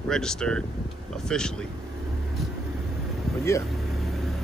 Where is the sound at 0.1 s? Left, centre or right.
Centre.